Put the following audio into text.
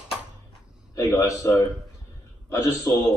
Hey guys, so I just saw